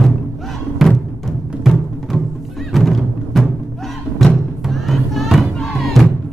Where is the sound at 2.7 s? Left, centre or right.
Centre.